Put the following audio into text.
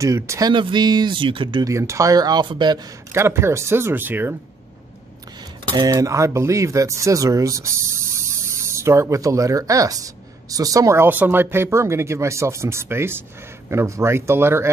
Do 10 of these. You could do the entire alphabet. I've got a pair of scissors here, and I believe that scissors start with the letter S. So somewhere else on my paper, I'm going to give myself some space. I'm going to write the letter